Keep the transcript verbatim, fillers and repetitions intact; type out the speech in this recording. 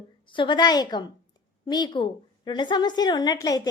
శుభదాయకం. మీకు రుణ సమస్యలు ఉన్నట్లయితే.